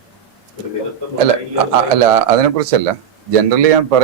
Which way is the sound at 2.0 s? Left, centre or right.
Right.